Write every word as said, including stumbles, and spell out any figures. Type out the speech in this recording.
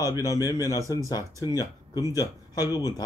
사업이나 매매나 성사, 청약, 금전, 학업은 다.